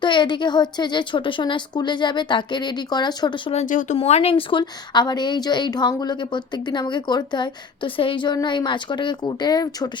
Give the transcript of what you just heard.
তো এদিকে হচ্ছে যে ছোটো সোনা স্কুলে যাবে, তাকে রেডি করা। ছোটো সোনার যেহেতু মর্নিং স্কুল, আবার এই যে এই ঢংগুলোকে প্রত্যেক দিন আমাকে করতে হয়, তো সেই জন্য এই মাছ কটাকে কুটে ছোটো।